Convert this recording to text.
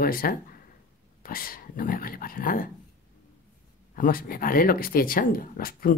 Esa, pues no me vale para nada. Vamos, me vale lo que estoy echando, los puntos.